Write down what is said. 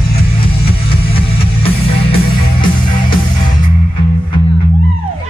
(no speech)